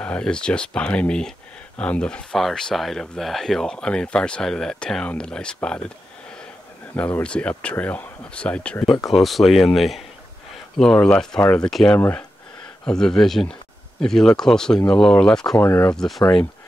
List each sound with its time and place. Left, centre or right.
0.0 s speech: centre
7.0 s speech: centre
8.8 s speech: centre
12.0 s speech: centre
12.8 s speech: centre
15.6 s speech: left
15.9 s speech: centre